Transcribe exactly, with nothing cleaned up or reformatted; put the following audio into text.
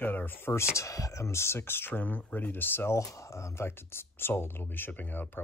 Got our first M six trim ready to sell. Uh, in fact, it's sold. It'll be shipping out probably.